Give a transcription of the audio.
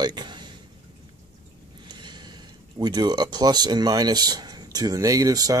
We do a plus and minus to the negative side.